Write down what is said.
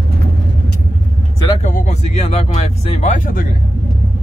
Será que eu vou conseguir andar com a F100 baixa, Douglas?